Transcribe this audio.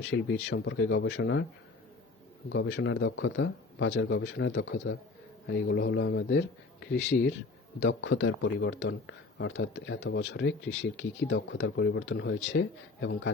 বীজ সম্পর্কে গবেষণার দক্ষতা, বাজার গবেষণার দক্ষতা। এগুলো হলো আমাদের কৃষির দক্ষতার পরিবর্তন, অর্থাৎ এত বছরে কৃষির কী কী দক্ষতার পরিবর্তন হয়েছে এবং।